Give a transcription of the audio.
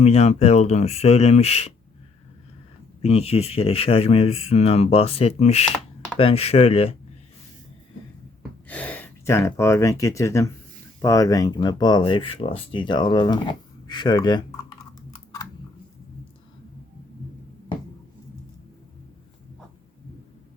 Miliamper olduğunu söylemiş. 1200 kere şarj mevzusundan bahsetmiş. Ben şöyle bir tane powerbank getirdim. Powerbank'ime bağlayıp şu lastiği de alalım. Şöyle.